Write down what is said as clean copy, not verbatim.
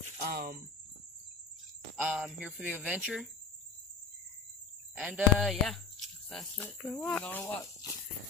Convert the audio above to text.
I'm here for the adventure. And yeah, that's it. I'm gonna walk.